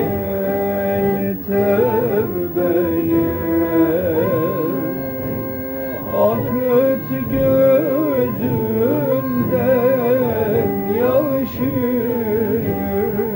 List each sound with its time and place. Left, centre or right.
0.9 s mantra: centre
1.5 s music: centre
2.6 s music: left
6.1 s music: centre
9.7 s music: centre; by 11.0 s left
11.0 s music: centre